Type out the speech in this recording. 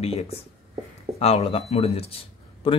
dx. அவ்வளோதான், முடிஞ்சிருச்சு.